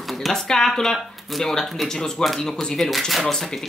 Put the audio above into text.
Vedete la scatola, noi abbiamo dato un leggero sguardino così veloce, però sapete.